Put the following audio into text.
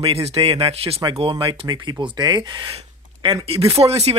Made his day, and that's just my goal in life, to make people's day. And before this even